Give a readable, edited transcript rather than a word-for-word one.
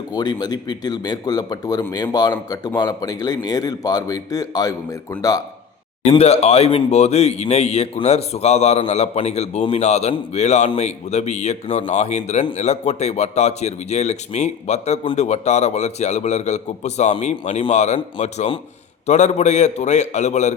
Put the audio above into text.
கோடி மதிப்பீட்டில் மேற்கொள்ளப்பட்டு வரும் மேம்பாலம் கட்டுமான பணிகளை நேரில் பார்வையிட்டு ஆய்வு மேற்கொண்டார். இந்த ஆய்வின் போது இணை இயக்குனர் சுகாதார நலப்பணிகள் பூமிநாதன், வேளாண்மை உதவி இயக்குனர் நாகேந்திரன், நிலக்கோட்டை வட்டாட்சியர் விஜயலட்சுமி, வத்தலக்குண்டு வட்டார வளர்ச்சி அலுவலர்கள் குப்புசாமி, மணிமாறன் மற்றும் தொடர்புடைய துறை அலுவலர்கள்.